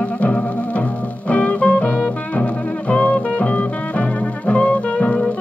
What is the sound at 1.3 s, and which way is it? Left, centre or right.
Music, left.